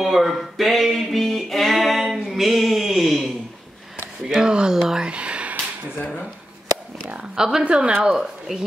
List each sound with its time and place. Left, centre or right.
0.0 s speech: centre
0.9 s music: centre
4.3 s a sound: centre
4.7 s whispering: centre
5.0 s a sound: right
7.3 s speech: centre
7.6 s speech: right
8.1 s speech: centre